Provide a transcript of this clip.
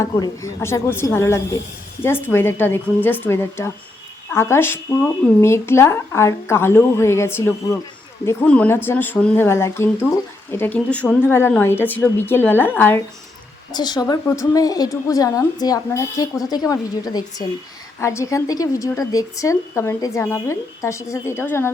করে আশা করছি ভালো লাগবে। জাস্ট ওয়েদারটা দেখুন, জাস্ট ওয়েদারটা, আকাশ পুরো মেঘলা আর কালো হয়ে গেছিলো পুরো। দেখুন মনে হচ্ছে যেন সন্ধেবেলা, কিন্তু এটা কিন্তু সন্ধেবেলা নয়, এটা ছিল বিকেলবেলা। আর আচ্ছা, সবার প্রথমে এটুকু জানান যে আপনারা কে কোথা থেকে আমার ভিডিওটা দেখছেন, আর যেখান থেকে ভিডিওটা দেখছেন কমেন্টে জানাবেন। তার সাথে সাথে এটাও জানাবেন।